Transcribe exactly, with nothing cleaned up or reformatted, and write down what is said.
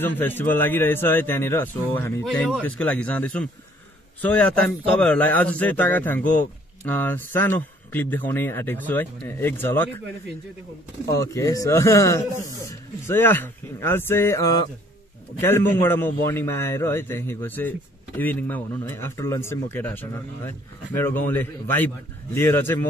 Festival लागिरहेछ है त्यहाँनिर। सो हामी त्यहाँ त्यसको लागि जाँदैछौँ। सो या तपाईँहरूलाई आज चाहिँ तागाथाङको सानो क्लिप देखाउने आँटेको छु है, एक झलक। Okay, so so या आज चाहिँ कालिम्पोङबाट म मर्निङमा आएर है, त्यहाँदेखिको चाहिँ इभिनिङमा भनौँ न है, आफ्टर लन्च चाहिँ म केटाहरूसँग है मेरो गाउँले भाइब लिएर चाहिँ म।